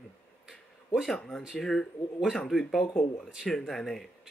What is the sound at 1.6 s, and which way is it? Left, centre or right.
Speech, centre.